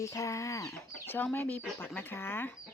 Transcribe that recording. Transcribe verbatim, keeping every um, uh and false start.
ดีค่ะ ช่องแม่บีปลูกผักนะคะ